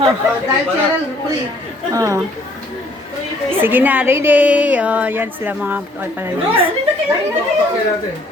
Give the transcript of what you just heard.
Oh, dahil Cheryl, free. Oh. Sige na, ready. Oh, yan sila mga palalabas.